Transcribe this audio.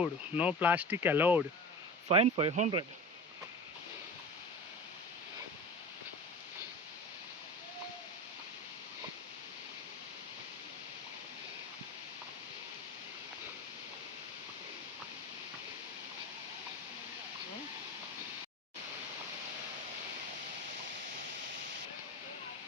No plastic allowed. Fine 500.